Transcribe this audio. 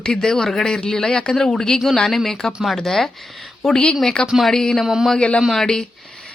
ಬಿಟ್ಟಿದ್ದೆ, ಹೊರಗಡೆ ಇರಲಿಲ್ಲ. ಯಾಕಂದರೆ ಹುಡುಗಿಗೂ ನಾನೇ ಮೇಕಪ್ ಮಾಡಿದೆ. ಹುಡುಗಿಗೆ ಮೇಕಪ್ ಮಾಡಿ, ನಮ್ಮಮ್ಮಾಗೆಲ್ಲ ಮಾಡಿ.